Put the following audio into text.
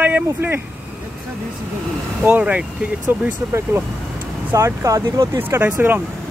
ये मूंगफली? 120 रुपये kilo. All right, ठीक, 120 रुपये किलो। 60 का आधी किलो, 30 का 250 ग्राम।